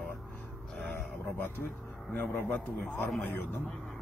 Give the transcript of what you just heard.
Обрабатывать. Мы обрабатываем фармайодом.